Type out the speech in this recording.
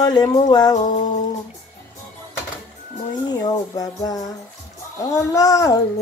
Lè mú wa o. Mo yìn ọ́ o bàbá Ọlọ́run.